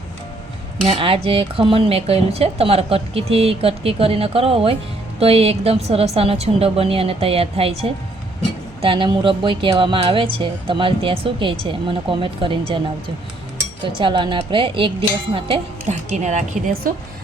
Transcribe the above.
ને આ જે ખમણ મેં કર્યું છે, તમારે કટકીથી કટકી કરીને કરવો હોય તો એ એકદમ સરસ આનો છુંદો બની અને તૈયાર થાય છે. તો આને મુરબ્બોય કહેવામાં આવે છે. તમારે ત્યાં શું કહે છે, મને કોમેન્ટ કરીને જણાવજો. તો ચાલો, આને આપણે એક દિવસ માટે ઢાંકીને રાખી દઈશું.